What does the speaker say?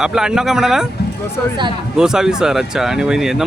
आपलं आडनाव काय म्हणाला? गोसावी सर. अच्छा, आणि वहिनी आहे.